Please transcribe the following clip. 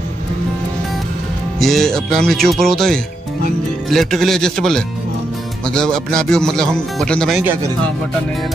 ये अपने आप नीचे ऊपर होता है? हाँ जी। इलेक्ट्रिकली एडजस्टेबल है? हाँ। मतलब अपने आप ही, मतलब हम बटन दबाएंगे क्या करेंगे? हाँ, बटन है।